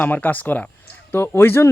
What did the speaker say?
আমার কাজ করা। তো ওই জন্য।